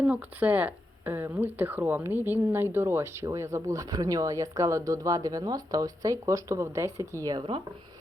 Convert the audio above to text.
Це мультихромний, він найдорожчий. Ой, я забула про нього, я сказала до 2,90, ось цей коштував 10 євро.